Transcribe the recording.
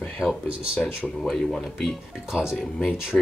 Help is essential in where you want to be, because it may trigger.